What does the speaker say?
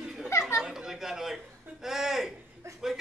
You know, like that. And I'm like, hey, wake